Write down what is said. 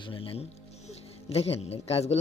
শুনে নেন। দেখেন কাজগুলো।